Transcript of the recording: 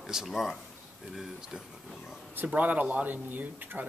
It's a lot. It is definitely a lot. So it brought out a lot in you to try to